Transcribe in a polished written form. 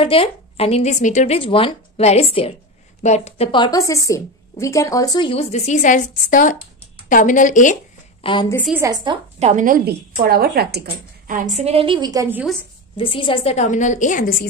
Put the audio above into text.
There, and in this meter bridge one wire is there, but the purpose is same. We can also use this is as the terminal A and this is as the terminal B for our practical, and similarly we can use this is as the terminal A and this is